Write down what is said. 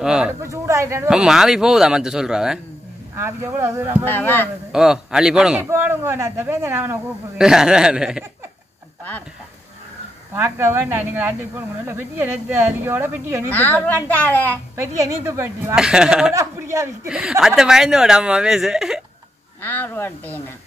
அடுப்பு சூடாயிட்டாரு. ஆவி போகுதா மத்த சொல்றாவ? ஆவி எவ்வளவு தூரம்? ஓ அள்ளி போடுங்க. போடுங்க. நான் தப்பே நான் அவனை கூப்பிடுறேன். அதான் பார்க்க வேண்டாம், நீங்கள் அள்ளி போடுங்க. இல்லை பெட்டியை நேற்று அதிகோட பெட்டியை நீத்து பெட்டியை நீத்து பட்டி அப்படியா விற்கிறேன். அத்தை பயந்து விடாமா பேசு. நான்.